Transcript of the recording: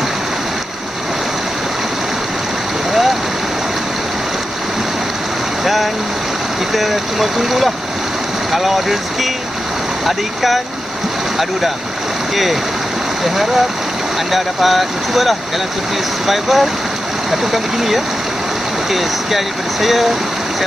Dan kita cuma tunggulah. Kalau ada rezeki, ada ikan, ada udang. Okey, saya harap anda dapat mencubalah dalam suasana survival. Tapi bukan begini ya. Okey, sekian daripada saya. Saya.